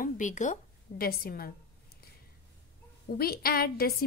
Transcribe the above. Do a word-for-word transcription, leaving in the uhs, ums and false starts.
Bigger decimal. We add decimal.